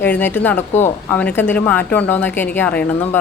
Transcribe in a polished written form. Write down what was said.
എഴുന്നേറ്റ് നടക്കുമോ, അവനക്ക് എന്തെങ്കിലും മാറ്റം ഉണ്ടോ എന്നൊക്കെ എനിക്ക് അറിയണമെന്നും.